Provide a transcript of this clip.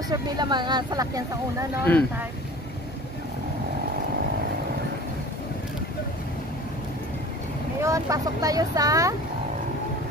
Nila mga salakyan sa una, no? Ngayon, pasok tayo sa